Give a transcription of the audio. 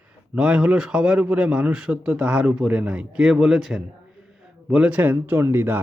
9 হলো সবার উপরে মানুষ সত্য তাহার উপরে নাই। কে বলেছেন? বলেছেন চণ্ডীদাস।